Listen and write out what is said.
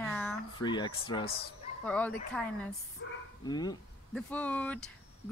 Free extras. For all the kindness. The food.